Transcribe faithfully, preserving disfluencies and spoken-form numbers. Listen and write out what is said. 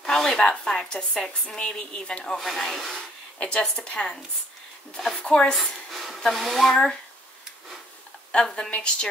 Probably about five to six, maybe even overnight. It just depends. Of course, the more of the mixture